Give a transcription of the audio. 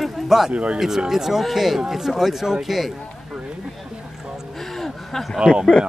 But it's okay. It's okay. Oh man.